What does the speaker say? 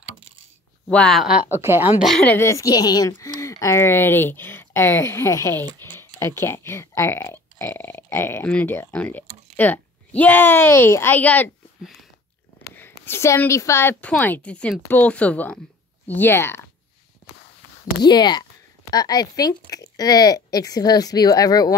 Wow, okay, I'm bad at this game already. Alright. Okay, alright, I'm gonna do it. Yay! I got 75 points. It's in both of them. Yeah. Yeah. I think that it's supposed to be whatever it wants.